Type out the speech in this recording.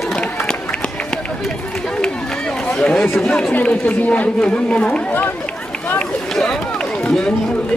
Ouais, c'est bien, tout le monde est quasiment arrivé au même moment. Il y a un niveau.